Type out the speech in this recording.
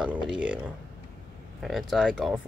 嗰啲嘢咯。係啊，齋講。